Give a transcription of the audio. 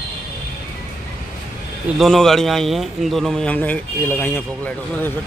ये दोनों गाड़ियाँ आई हैं, इन दोनों में हमने ये लगाई हैं फॉग लाइट।